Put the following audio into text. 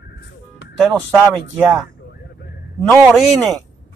Usted lo sabe ya. No orine.